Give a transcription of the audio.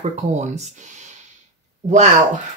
Capricorns. Wow.